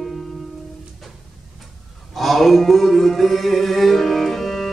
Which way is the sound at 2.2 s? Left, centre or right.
Centre.